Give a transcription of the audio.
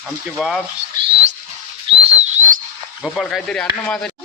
आमचे बाप गोपाळ काहीतरी अन्न माझा.